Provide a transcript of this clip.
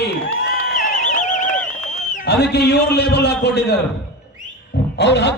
ಅದಕ್ಕೆ ಇವ್ರು ಲೇಬಲ್ ಹಾಕೊಂಡಿದ್ದಾರೆ. ಅವ್ರು.